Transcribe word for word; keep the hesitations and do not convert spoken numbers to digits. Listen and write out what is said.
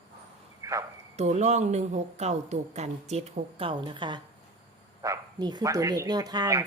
ครับ ตัวร่องหนึ่งหกเก้าตัวกันเจ็ดหกเก้านะคะ ครับ นี่คือตัวเลขแนวทาง